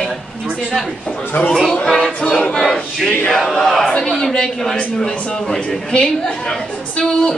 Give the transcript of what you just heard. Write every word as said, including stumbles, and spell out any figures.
Can you say that? Toper, Toper, She Alive. Some of you regulars know this already, okay? So.